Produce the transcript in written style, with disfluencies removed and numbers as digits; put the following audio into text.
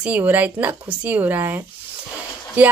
हो रहा है, इतना खुशी हो रहा है कि।